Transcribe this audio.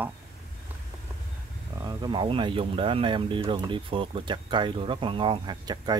Cái mẫu này dùng để anh em đi rừng đi phượt rồi chặt cây rồi rất là ngon, hạt chặt cây.